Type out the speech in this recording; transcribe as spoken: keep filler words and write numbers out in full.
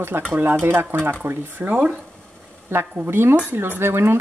La coladera con la coliflor, la cubrimos y los veo en un